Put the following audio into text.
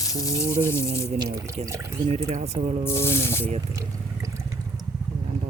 കൂടുതൽ ഞാൻ ഇതിനെ ഒഴിക്കുന്നത്. ഇതിനൊരു രാസവളവും ഞാൻ ചെയ്യത്തില്ല. കണ്ടോ?